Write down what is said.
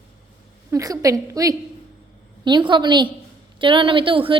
มันคือเป็น อุ้ย มียังครบอันนี้ จะนอนนำแม่ตู้คืน